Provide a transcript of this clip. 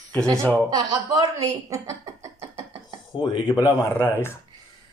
¿Qué es eso? Agaporni. Joder, qué palabra más rara, hija.